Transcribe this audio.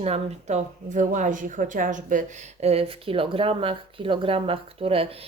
Nam to wyłazi chociażby w kilogramach, które